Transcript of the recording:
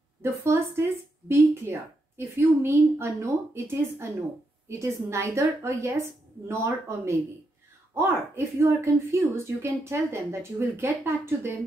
The first is be clear. If you mean a no, it is a no. It is neither a yes nor a maybe. Or if you are confused, you can tell them that you will get back to them.